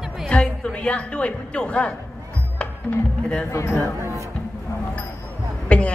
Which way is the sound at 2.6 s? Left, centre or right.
Centre.